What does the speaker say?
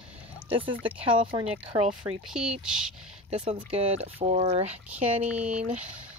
This is the California Curl Free Peach. This one's good for canning.